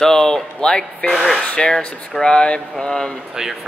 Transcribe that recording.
So, like, favorite, share, and subscribe. Tell your friends.